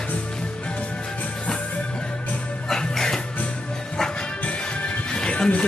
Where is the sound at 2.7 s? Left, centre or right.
Centre.